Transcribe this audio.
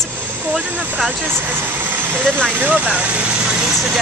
Cauldron of Cultures, as the little I know about it, one needs to